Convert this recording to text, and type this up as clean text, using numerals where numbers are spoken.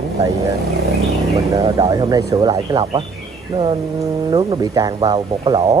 Tại mình đợi hôm nay sửa lại cái lọc á, nước nó bị tràn vào một cái lỗ.